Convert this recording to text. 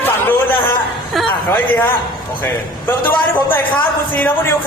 ฝั่งนู้นนะฮะ อ่ะขออีกทีฮะ โอเค เปิดประตูบ้านให้ผมหน่อยครับ คุณซีน้องคุณนิว